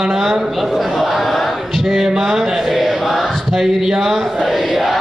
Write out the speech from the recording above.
క్షేమ స్థైర్య.